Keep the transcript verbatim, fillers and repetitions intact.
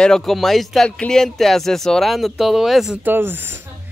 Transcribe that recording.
Pero como ahí está el cliente asesorando todo eso, entonces.